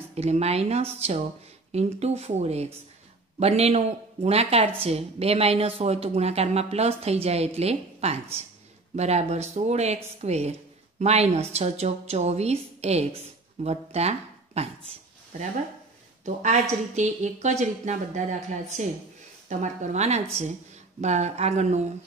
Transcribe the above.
એટલે -6 into 4 x. બંનેનો ગુણાકાર છે, બે માઇનસ હોય તો ગુણાકારમાં પ્લસ થઈ જાય, એટલે 5 બરાબર 16 x square minus છ ચોક 24 એક્સ વત્તા 5, બરાબર? તો આ જ રીતે એક જ રીતના બધા દાખલા છે, તમારે કરવાના જ છે. આગળનો.